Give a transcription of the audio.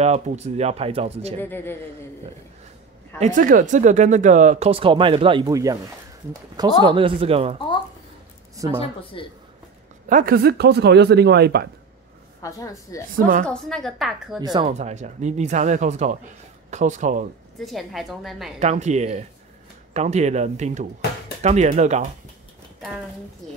要布置要拍照之前。对。哎，这个跟那个 Costco 卖的不知道一不一样啊？Costco 那个是这个吗？哦，是吗？好像不是。啊，可是 Costco 又是另外一版。好像是。是吗？ Costco 是那个大颗的。你上网查一下，你查那个 Costco 之前台中在卖的钢铁人拼图，钢铁人乐高。钢铁。